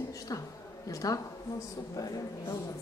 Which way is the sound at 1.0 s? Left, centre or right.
Left.